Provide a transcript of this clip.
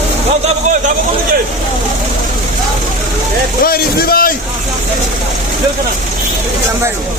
রিজভী ভাই।